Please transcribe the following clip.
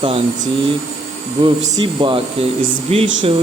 Станції в всі баки, збільшили.